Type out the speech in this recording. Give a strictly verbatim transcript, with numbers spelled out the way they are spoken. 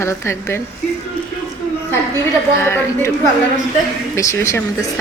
ভালো থাকবেন। টিভিটা বন্ধ করে দিতে একটু আল্লাহর রাস্তে। বেশি বেশি আমাদের।